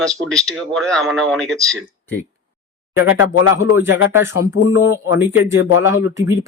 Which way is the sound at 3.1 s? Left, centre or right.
Left.